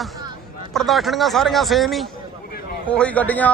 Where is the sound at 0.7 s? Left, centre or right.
Centre.